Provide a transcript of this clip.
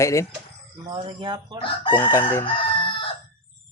Din. Mao ra gyapon. Pungkan din.